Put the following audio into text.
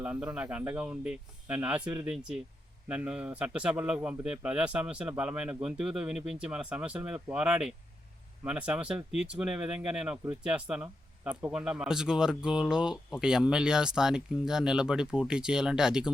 వాళ్ళందరూ నాకు అండగా ఉండి నన్ను ఆశీర్వదించి నన్ను చట్టసభల్లోకి పంపితే ప్రజా సమస్యలు బలమైన గొంతుకతో వినిపించి మన సమస్యల మీద పోరాడి మన సమస్యలు తీర్చుకునే విధంగా నేను కృషి చేస్తాను తప్పకుండా. నియోజకవర్గంలో ఒక ఎమ్మెల్యే స్థానికంగా నిలబడి పోటీ చేయాలంటే అధిక.